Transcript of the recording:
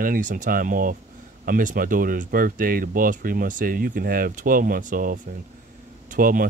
I need some time off. I missed my daughter's birthday. The boss pretty much said you can have 12 months off, and 12 months.